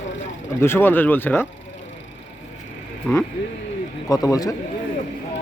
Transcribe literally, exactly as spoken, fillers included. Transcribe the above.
দুশো পঞ্চাশ বলছে না? হুম, কত বলছে?